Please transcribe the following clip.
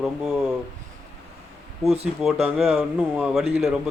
ரொம்ப ஊசி போட்டாங்க. இன்னும் வலியில் ரொம்ப.